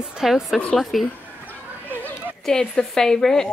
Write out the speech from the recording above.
His tail's so fluffy. Dad's the favourite.